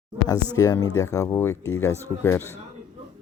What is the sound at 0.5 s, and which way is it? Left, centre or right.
Speech, centre.